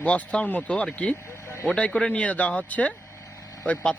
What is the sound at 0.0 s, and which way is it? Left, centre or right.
A man's voice, centre.